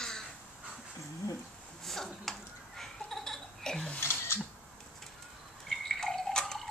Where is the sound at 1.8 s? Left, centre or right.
Centre.